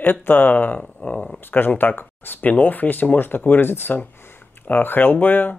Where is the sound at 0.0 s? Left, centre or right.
Left.